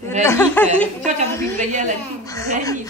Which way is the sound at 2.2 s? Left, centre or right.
Centre.